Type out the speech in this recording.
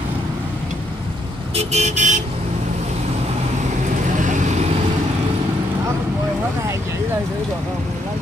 Đó, hết hai chỉ đây thử được không?